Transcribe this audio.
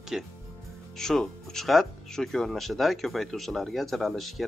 2. Shu uch xat shu ko'rinishida ko'paytuvchilarga ajralishi kerak.